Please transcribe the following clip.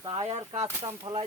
তাই আর কাজ কাম ফলাই।